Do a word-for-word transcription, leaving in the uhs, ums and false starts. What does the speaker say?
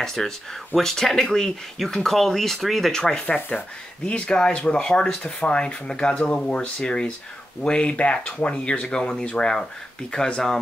Masters, which technically you can call these three the trifecta. These guys were the hardest to find from the Godzilla Wars series way back twenty years ago when these were out, because um,